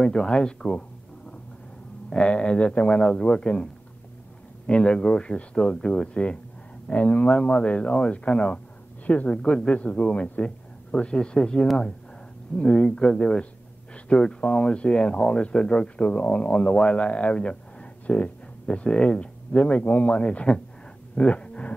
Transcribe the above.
Going to high school, and that time when I was working in the grocery store too, see. And my mother is always kind of, she's a good businesswoman, see. So she says, you know, because there was Stewart Pharmacy and Hollister Drugstore on the Waialae Avenue. They said, hey, they make more money than